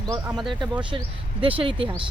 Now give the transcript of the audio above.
আমাদের একটা বর্ষের দেশের ইতিহাস।